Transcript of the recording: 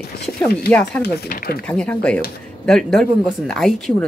10평 이하 사는 건 그건 당연한 거예요. 넓은 것은 아이 키우는.